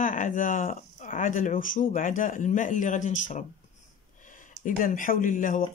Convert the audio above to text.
عاد العشوب، عاد الماء اللي غادي نشرب. إذا بحول الله.